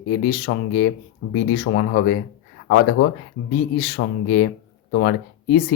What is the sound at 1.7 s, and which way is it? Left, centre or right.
Speech, left.